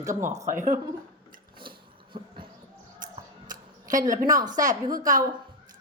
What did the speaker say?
กับหงอกข่อย แค่นี้แหละพี่น้องแซ่บอยู่คือเก่า